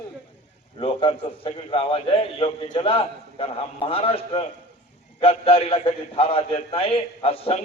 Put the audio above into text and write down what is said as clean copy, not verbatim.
लोकांचा सगळीकडे आवाज आहे, योग्य केला, कारण हा महाराष्ट्र गद्दारीला कधी थारा देत नाही. हा संघ.